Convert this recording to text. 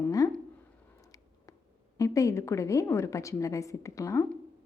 இப்போ இது கூடவே ஒரு பச்சை மிளகாய் சேர்த்துக்கலாம்.